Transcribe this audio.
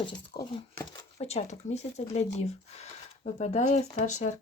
Частково. Початок місяця для дів. Випадає старший.